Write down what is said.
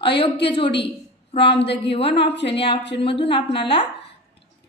अयोग्य जोडी from the given option. या ऑप्शनमधून आपणाला.